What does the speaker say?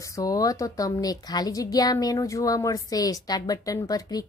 કરશો તો તમને ખાલી જગ્યા મેનુ જોવા મળશે. સ્ટાર્ટ બટન પર ક્લિક.